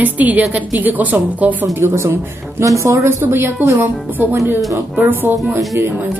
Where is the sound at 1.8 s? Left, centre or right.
Right.